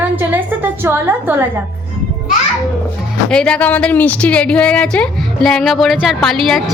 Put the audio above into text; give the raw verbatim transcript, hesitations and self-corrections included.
চলে এসছে, তো চলো তোলা যাক। এই দেখো আমাদের মিষ্টি রেডি হয়ে গেছে, লেহেঙ্গা পরেছে আর পালিয়ে যাচ্ছে।